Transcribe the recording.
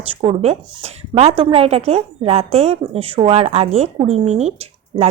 করবে, বা তোমরা এটাকে রাতে শোয়ার আগে 20 মিনিট।